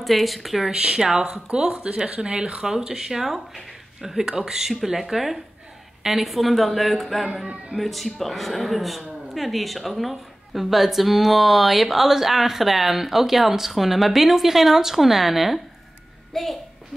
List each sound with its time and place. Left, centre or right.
0.0 s speech: centre
0.7 s a woman's voice: right; by 16.5 s centre